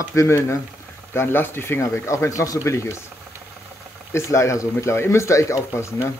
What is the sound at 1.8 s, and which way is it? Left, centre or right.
Speech, left.